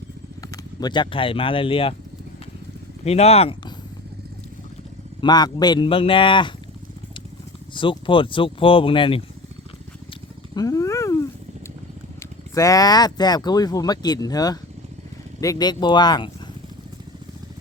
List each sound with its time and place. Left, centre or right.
0.5 s speech: centre
3.0 s speech: left
5.2 s speech: centre
7.7 s speech: left
10.5 s dog: centre
12.2 s speech: centre